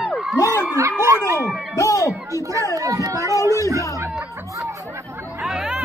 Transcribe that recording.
1, 1, 2 y 3. Se paró Luisa.